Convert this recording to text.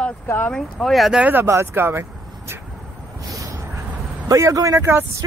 Bus coming. Oh yeah, there is a bus coming. But you're going across the street.